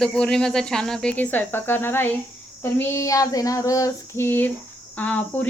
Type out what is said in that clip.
पौर्णिमेचा छानपैकी स्वयंपाक करणार आहे. तर मी आज आहे ना रस, खीर, पुरी.